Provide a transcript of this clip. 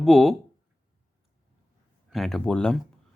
হ্যাঁ এটা বললাম।